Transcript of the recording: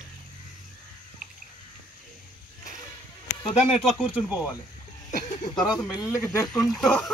So దాన్ని ఇట్లా కూర్చుని పోవాలి. తర్వాత మెల్లిగా దేక్కుంటూ.